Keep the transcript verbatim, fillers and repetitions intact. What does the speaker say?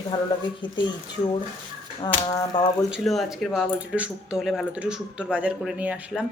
ভালো লাগে খেতে ইঁচড়। বাবা বলছিল আজকের, বাবা বলছিল একটু শুক্তো হলে ভালো, তো একটু শুক্তোর বাজার করে নিয়ে আসলাম।